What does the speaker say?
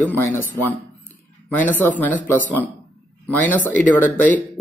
Minus 1, minus of minus plus 1, minus I divided by.